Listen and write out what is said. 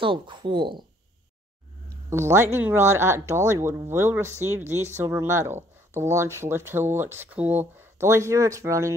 So cool. Lightning Rod at Dollywood will receive the silver medal. The launch lift hill looks cool, though I hear it's running.